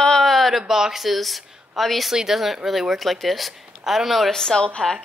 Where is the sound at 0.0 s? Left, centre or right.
Centre.